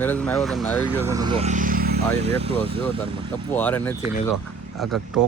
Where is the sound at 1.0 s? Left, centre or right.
Centre.